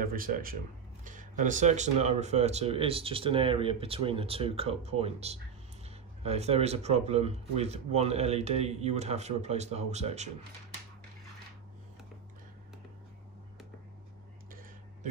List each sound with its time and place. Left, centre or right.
0.0 s speech: right